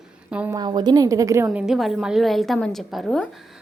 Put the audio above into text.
మా వదిన ఇంటి దగ్గరే ఉండింది, వాళ్ళు మళ్ళీ వెళ్తామని చెప్పారు.